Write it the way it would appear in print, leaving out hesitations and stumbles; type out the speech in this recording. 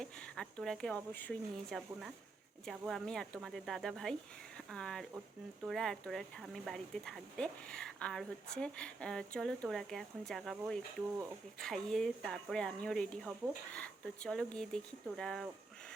আর তোরাকে অবশ্যই নিয়ে যাব না, যাব আমি আর তোমাদের দাদা ভাই। আর তোরা আর তোরা ঠামি বাড়িতে থাকবে। আর হচ্ছে চলো তোরাকে এখন জাগাবো, একটু ওকে খাইয়ে তারপরে আমিও রেডি হব। তো চলো গিয়ে দেখি তোরা।